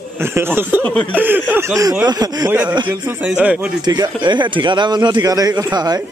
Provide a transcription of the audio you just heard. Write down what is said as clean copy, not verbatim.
মই ইয়াত ডিটেইলছো চাইছো। ঠিকাদাৰ মানুহৰ ঠিকাদাৰী কথা হয়।